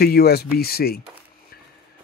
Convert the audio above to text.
To USB-C.